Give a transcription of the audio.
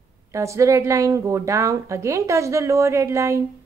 Touch the red line, go down, again touch the lower red line.